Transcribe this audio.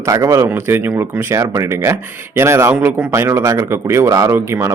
தகவல் உங்களுக்கு தெரிஞ்சவங்களுக்கும் ஷேர் பண்ணிடுங்க. ஏன்னா இது அவங்களுக்கும் பயனுள்ளதாக இருக்கக்கூடிய ஒரு ஆரோக்கியமான.